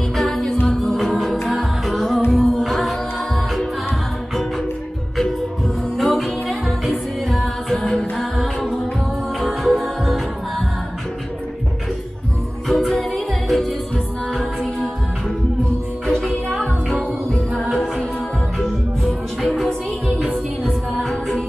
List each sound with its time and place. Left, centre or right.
0.1 s music: centre
5.9 s music: centre
12.6 s music: centre
16.1 s music: centre
18.6 s music: centre
21.0 s music: centre